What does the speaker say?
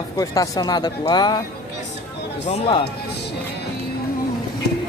Ficou estacionada lá. E vamos lá.